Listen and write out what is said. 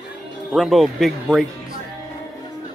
Brembo big brake.